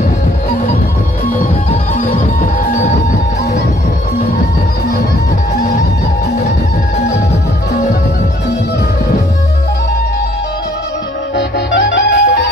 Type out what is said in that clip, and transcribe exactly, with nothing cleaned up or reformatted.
(no speech)